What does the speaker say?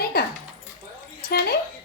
नाही का? छान आहे.